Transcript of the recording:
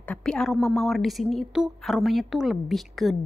Tapi aroma mawar di sini itu aromanya tuh lebih ke